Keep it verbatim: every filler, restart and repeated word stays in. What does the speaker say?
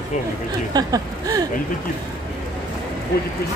Условно какие-то. Они такие боди.